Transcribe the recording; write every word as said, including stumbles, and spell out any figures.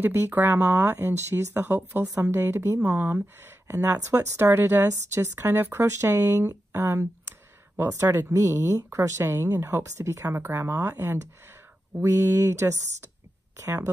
To be grandma, and she's the hopeful someday to be mom. And that's what started us just kind of crocheting. Um, well, it started me crocheting in hopes to become a grandma, and we just can't